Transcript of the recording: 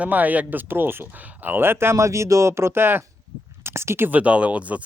Немає якби спросу. Але тема відео про те, скільки б ви дали от за